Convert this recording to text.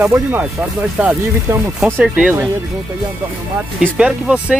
Tá bom demais, só nós tá vivo e estamos com certeza. Junto aí, andando no mato. Espero que vocês